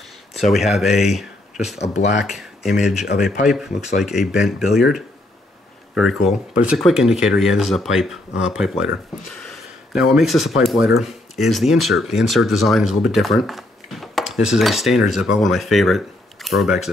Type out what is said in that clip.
So we have just a black image of a pipe. Looks like a bent billiard. Very cool. But it's a quick indicator. Yeah, this is a pipe lighter. Now what makes this a pipe lighter is the insert. The insert design is a little bit different. This is a standard Zippo, one of my favorite throwback.